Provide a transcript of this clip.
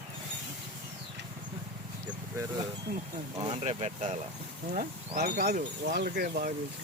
చెప్పు పేరు ఓనరే పెట్టాలా? కాదు కాదు, వాళ్ళకే బాగా తెలుసు.